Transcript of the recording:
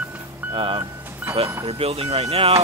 But they're building right now.